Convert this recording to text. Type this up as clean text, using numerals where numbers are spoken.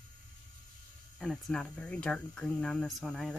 And it's not a very dark green on this one either.